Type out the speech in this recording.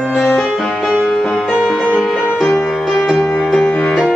(no speech)